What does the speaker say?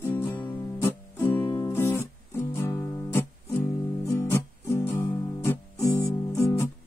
(no speech)